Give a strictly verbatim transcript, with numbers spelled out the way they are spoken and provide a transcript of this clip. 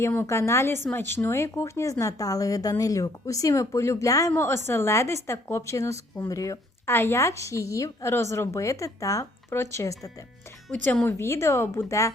Моєму каналі Смачної кухні з Наталею Данилюк. Усі ми полюбляємо оселедець та копчену скумбрію. А як ж її розробити та прочистити? У цьому відео буде